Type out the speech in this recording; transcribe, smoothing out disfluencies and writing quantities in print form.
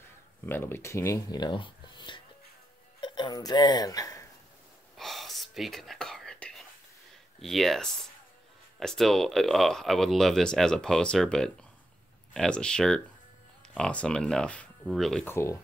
Metal bikini, you know. And then, oh, speaking of Cara Dune, yes. I still, I would love this as a poster, but as a shirt, awesome enough. Really cool.